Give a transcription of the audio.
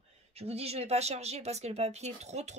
Je vous dis, je ne vais pas charger parce que le papier est trop, trop.